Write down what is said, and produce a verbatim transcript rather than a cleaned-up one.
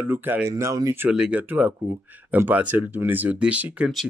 Lucruri care n-au nicio legătură cu Împărăția lui Dumnezeu, deși când